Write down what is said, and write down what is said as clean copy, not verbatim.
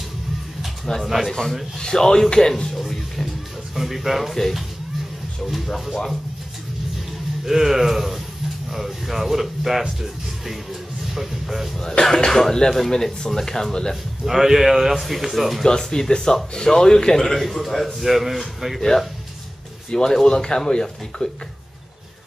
Nice, nice punish. Sure you can. Sure you can. That's gonna be bad. Okay. Show you repertoire. Yeah. Oh god, what a bastard Steve is. Fucking bastard. Right, we've got 11 minutes on the camera left. Alright, yeah, I'll speed this up. You gotta speed this up. Sure you can. Better make it quick, lads. Yeah, man. Make it quick. Yep. If you want it all on camera, you have to be quick.